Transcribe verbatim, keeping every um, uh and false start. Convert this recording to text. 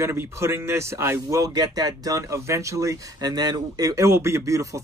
Gonna be putting this. I will get that done eventually, and then it, it will be a beautiful